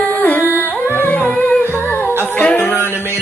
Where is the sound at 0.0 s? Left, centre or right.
Left.